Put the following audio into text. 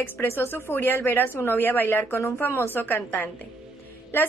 Expresó su furia al ver a su novia bailar con un famoso cantante. La